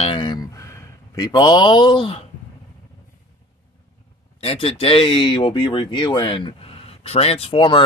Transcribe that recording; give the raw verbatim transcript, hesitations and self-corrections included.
People. And today we'll be reviewing Transformers.